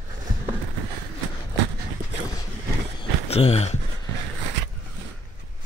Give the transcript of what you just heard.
Так.